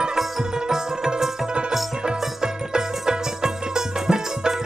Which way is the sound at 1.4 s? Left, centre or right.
Right.